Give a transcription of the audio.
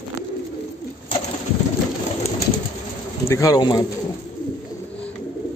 दिखा रहा हूँ मैं आपको।